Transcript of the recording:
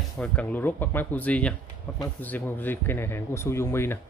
Rồi cần lưu rút bắt máy Fuji nha, bắt máy Fuji, cây này hàng của Suzumi nè.